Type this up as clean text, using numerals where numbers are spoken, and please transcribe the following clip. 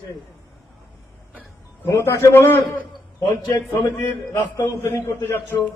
ক্ষমতা আছে বলার? পঞ্চায়েত সমিতির রাস্তা ওপেনিং করতে যাচ্ছ।